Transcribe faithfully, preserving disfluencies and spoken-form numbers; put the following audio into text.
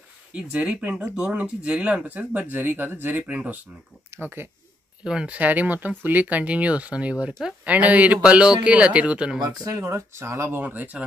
ఈ జరీ ప్రింట్ దూరం నుంచి జరీలా అనిపిస్తుంది, బట్ జరీ కాదు, జరీ ప్రింట్ వస్తుంది మీకు. ఓకే, ఇదిగోండి శారీ మొత్తం ఫుల్లీ కంటిన్యూ వస్తుంది ఈ వర్క్. అండ్ ఇది పల్లోకి ఇలా తిరుగుతుంది. వర్క్ స్టైల్ కూడా చాలా బాగుంటుంది, చాలా.